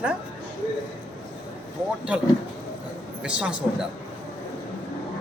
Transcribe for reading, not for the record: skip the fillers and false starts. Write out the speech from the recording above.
Total విశ్వాసం ఉండాలి.